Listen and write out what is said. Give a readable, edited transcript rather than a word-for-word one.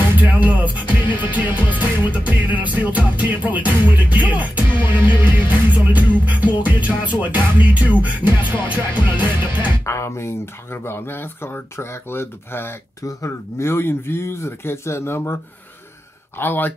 Hometown love, pin it for 10 plus 10 with the pen, and I'm still top 10, probably do it again. 200 million views on the tube, mortgage high, so I got me too. NASCAR track when I led the pack. I mean, talking about NASCAR track led the pack, 200 million views, did I catch that number? I like